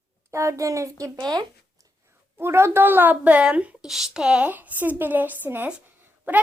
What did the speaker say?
Gördüğünüz gibi. Bura dolabım işte, siz bilirsiniz. Bura